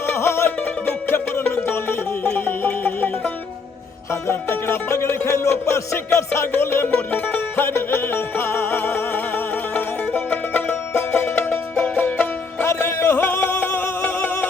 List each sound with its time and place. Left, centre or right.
0.0 s music: left
1.6 s music: left
4.1 s music: left
5.2 s music: left
7.1 s music: left
7.6 s music: left
12.6 s music: left
14.0 s a sound: left